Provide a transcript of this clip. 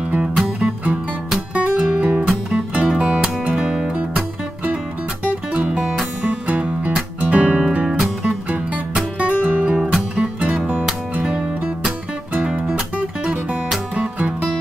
(no speech)